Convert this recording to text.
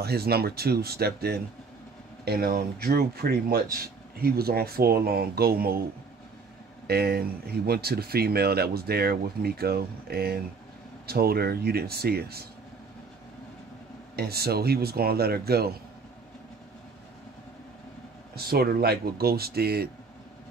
His number two stepped in, and Drew pretty much, he was on full on go mode. And he went to the female that was there with Meeko and told her, you didn't see us. And so he was going to let her go. Sort of like what Ghost did.